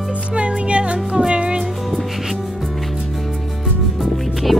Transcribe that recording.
Smiling at Uncle Aaron. We came